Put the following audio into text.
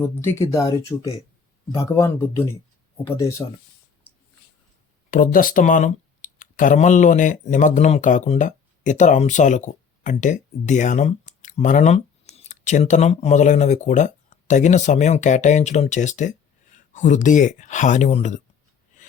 వృద్ధికి దారి చూపే భగవాన్ బుద్ధుని ఉపదేశాలు. ప్రొద్దస్తమానం కర్మల్లోనే నిమగ్నం కాకుండా ఇతర అంశాలకు అంటే ధ్యానం, మననం, చింతనం మొదలైనవి కూడా తగిన సమయం కేటాయించడం చేస్తే వృద్ధియే, హాని ఉండదు.